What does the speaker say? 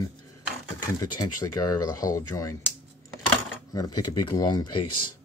That can potentially go over the whole join. I'm going to pick a big long piece.